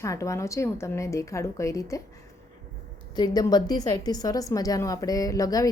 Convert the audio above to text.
છાંટવાનો છે. હું તમને દેખાડું કઈ રીતે. તો એકદમ બધી સાઈડથી સરસ મજાનું આપણે લગાવી.